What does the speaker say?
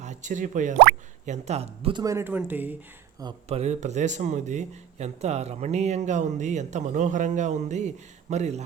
ఆశ్చర్యపోయారు. ఎంత అద్భుతమైనటువంటి ప్రదేశం ఇది, ఎంత రమణీయంగా ఉంది, ఎంత మనోహరంగా ఉంది. మరి.